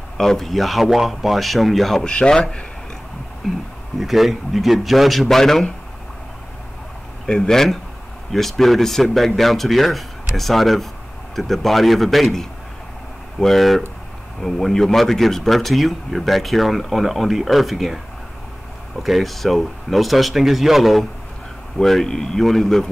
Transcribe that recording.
of Yahweh Ba'ashem Yahawahshi. Okay, you get judged by them, and then your spirit is sent back down to the earth inside of the body of a baby, where when your mother gives birth to you, you're back here on the earth again. Okay, so no such thing as YOLO, where you only live